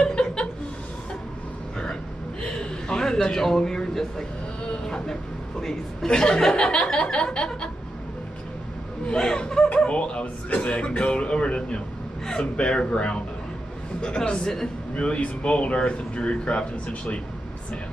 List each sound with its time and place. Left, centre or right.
0.0 s chuckle: left
2.4 s a sound: left
5.6 s speech: centre
9.0 s speech: centre